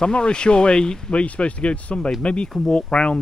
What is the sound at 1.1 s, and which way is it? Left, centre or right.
Speech, left.